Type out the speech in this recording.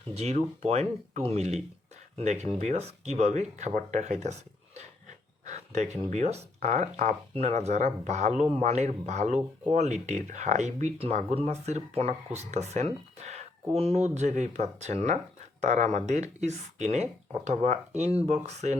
0.2 মিলি। দেখেন বিয়স, কিভাবে খাবারটা খাইতেছে দেখেন বিয়স। আর আপনারা যারা ভালো মানের, ভালো কোয়ালিটির হাইব্রিড মাগুর মাছের পোনা খুঁজতেছেন, কোনো জায়গায় পাচ্ছেন না, তারা আমাদের স্ক্রিনে অথবা ইনবক্সে।